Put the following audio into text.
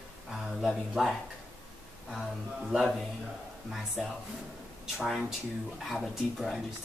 Loving Black, loving myself, trying to have a deeper understanding.